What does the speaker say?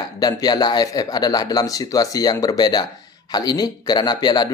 Dan Piala AFF adalah dalam situasi yang berbeda. Hal ini kerana Piala